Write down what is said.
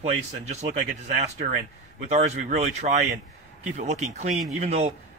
Place and just look like a disaster. And with ours, we really try and keep it looking clean, even though